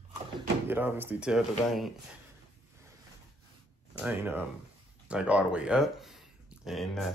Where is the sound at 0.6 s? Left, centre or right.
Centre.